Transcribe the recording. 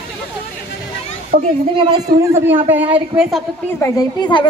Okay, जितने भी हमारे स्टूडेंट्स अभी यहाँ पे हैं, I request आप लोग प्लीज बैठ जाइए, प्लीज have.